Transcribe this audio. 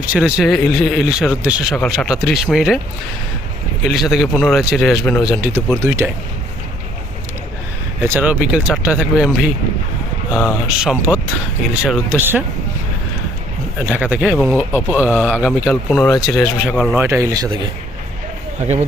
ছেড়েছে ইলিশার উদ্দেশ্যে সকাল 7টা 30 মিনিটে। ইলিশা থেকে পুনরায় ছেড়ে আসবে নৌযানটি দুপুর 2টায়। এছাড়াও বিকেল 4টায় থাকবে এমভি সম্পদ ইলিশার উদ্দেশ্যে ঢাকা থেকে, এবং আগামীকাল পুনরায় ছেড়ে আসবে সকাল 9টায় ইলিশা থেকে। আগামী।